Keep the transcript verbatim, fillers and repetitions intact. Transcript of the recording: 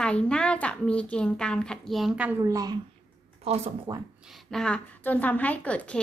น่าจะมีเกณฑ์การขัดแย้งกันรุนแรง พอสมควรนะคะ จนทำให้เกิดเค